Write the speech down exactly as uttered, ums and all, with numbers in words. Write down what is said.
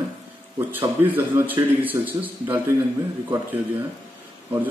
वो छब्बीस दशमलव छह डिग्री सेल्सियस डाल्टनगंज में रिकॉर्ड किया गया है। और जो।